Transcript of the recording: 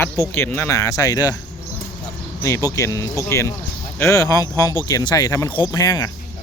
อัดโปเกนหนาๆใส่เด้อ นี่โปเกนโปเกนเออห้องโปเกนใส่ถ้ามันครบแห้งอ่ะ